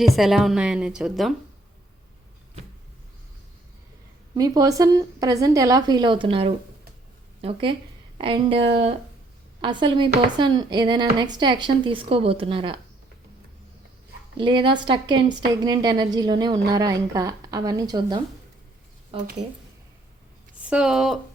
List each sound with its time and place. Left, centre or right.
0.0 s a woman's voice: centre
4.4 s a woman's voice: centre
14.3 s a woman's voice: centre
20.7 s a woman's voice: centre